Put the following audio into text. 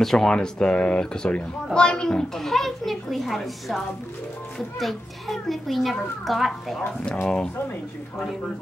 Mr. Juan is the custodian. Well, I mean, we technically had a sub, but they technically never got there. Oh. What do you mean?